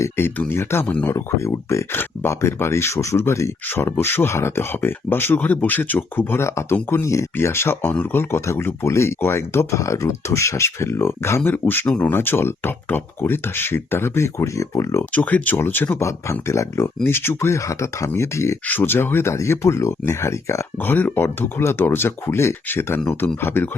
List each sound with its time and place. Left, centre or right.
0.0 s speech: left
7.0 s speech: left
7.3 s speech: left
11.9 s speech: centre
12.1 s speech: left
15.1 s speech: left
16.0 s speech: left
18.6 s speech: left
20.7 s speech: left